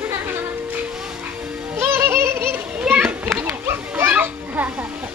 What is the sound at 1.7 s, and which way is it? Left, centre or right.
Music, right.